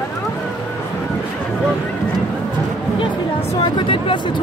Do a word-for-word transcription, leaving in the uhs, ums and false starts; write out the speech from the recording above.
Ils sont à côté de Place Étoile.